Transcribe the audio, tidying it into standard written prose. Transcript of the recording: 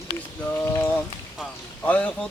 İslam. Ay.